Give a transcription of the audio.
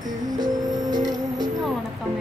Oh,